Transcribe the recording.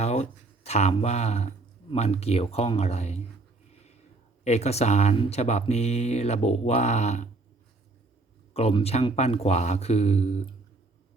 แล้วถามว่ามันเกี่ยวข้องอะไร เอกสารฉบับนี้ระบุว่า กรมช่างปั้นขวาคือ